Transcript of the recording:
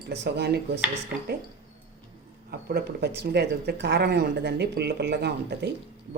ఇట్లా సొగాన్ని కోసేసుకుంటే అప్పుడప్పుడు పచ్చిమిరపకాయ దొరికితే కారమే ఉండదండి, పుల్ల పుల్లగా ఉంటుంది.